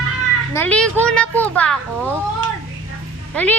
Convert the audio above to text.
Naligo na po ba ako? Naligo.